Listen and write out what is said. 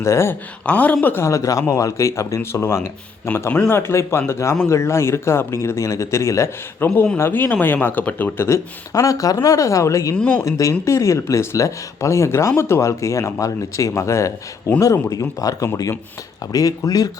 அந்த ஆரம்ப கால கிராம வாழ்க்கை அப்படின்னு சொல்லுவாங்க. நம்ம தமிழ்நாட்டில் இப்போ அந்த கிராமங்கள்லாம் இருக்கா அப்படிங்கிறது எனக்கு தெரியல. ரொம்பவும் நவீனமயமாக்கப்பட்டு விட்டது. ஆனால் கர்நாடகாவில் இன்னும் இந்த இன்டீரியல் பிளேஸில் பழைய கிராமத்து வாழ்க்கையை நம்மால் நிச்சயமாக உணர முடியும், பார்க்க முடியும். அப்படியே குளிர்.